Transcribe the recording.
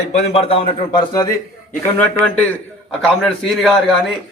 ఇబ్బంది పడతా ఉన్నటువంటి పరిస్థితి. ఇక్కడ ఉన్నటువంటి కామ్రేడ్ సీని గారు కానీ,